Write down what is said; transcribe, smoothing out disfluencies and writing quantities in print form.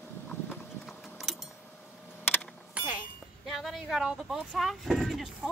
Okay, now that you got all the bolts off, you can just pull.